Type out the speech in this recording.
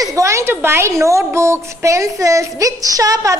Is going to buy notebooks, pencils. Which shop?